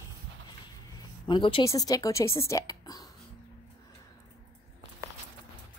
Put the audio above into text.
Want to go chase a stick? Go chase a stick.